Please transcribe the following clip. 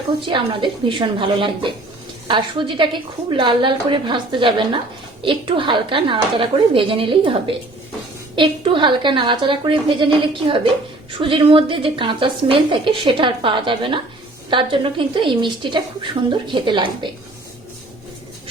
করছি আপনাদের ভীষণ ভালো লাগবে। আর সুজিটাকে খুব লাল লাল করে ভাজতে যাবেন না, একটু হালকা নাড়াচাড়া করে ভেজে নিলেই হবে। একটু হালকা নাড়াচাড়া করে ভেজে নিলে কি হবে, সুজির মধ্যে যে কাঁচা স্মেল থাকে সেটা আর পাওয়া যাবে না। তার জন্য কিন্তু এই মিষ্টিটা খুব সুন্দর খেতে লাগবে।